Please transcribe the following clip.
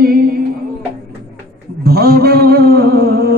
भव।